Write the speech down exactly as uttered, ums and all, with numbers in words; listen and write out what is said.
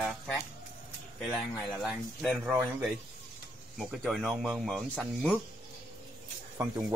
Khác. Cây lan này là lan Dendro nha quý vị. Một cái chồi non mơn mởn xanh mướt, phân trùng.